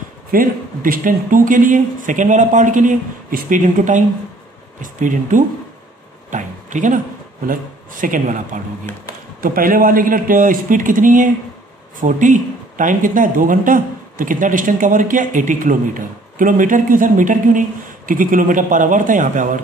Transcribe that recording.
फिर डिस्टेंस 2 के लिए, सेकेंड वाला पार्ट के लिए speed into time, speed into time, ठीक है ना, मतलब सेकेंड वाला पार्ट हो गया। तो पहले वाले के लिए स्पीड कितनी है 40, टाइम कितना है 2 घंटा, तो कितना डिस्टेंस कवर किया 80 किलोमीटर। किलोमीटर क्यों सर, मीटर क्यों नहीं? क्योंकि kilometre per hour था, यहाँ पे आवर।